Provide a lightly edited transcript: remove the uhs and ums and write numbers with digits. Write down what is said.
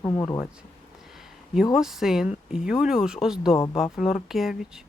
Році. Його син Юліуш Оздоба Флоркевич.